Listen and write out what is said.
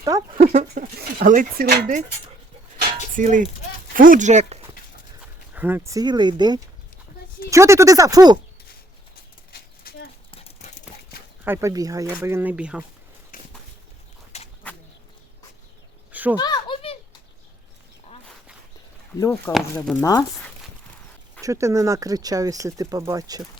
Так? Але цілий день. Цілий. Фу, Джек. Цілий день. Чого ти туди за? Фу! Хай побігає, бо він не бігав. Що? Льока вже в нас. Чого ти не накричав, якщо ти побачив?